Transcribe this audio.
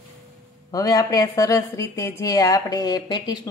હવે આપણે સરસ રીતે જે આપણે પેટીસનું